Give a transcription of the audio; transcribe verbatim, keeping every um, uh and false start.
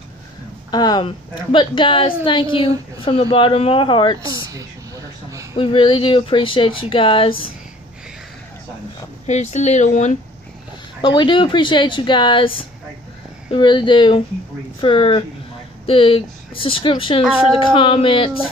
Um, but guys, thank you from the bottom of our hearts. We really do appreciate you guys. Here's the little one. But we do appreciate you guys. We really do. For the subscriptions, for the comments.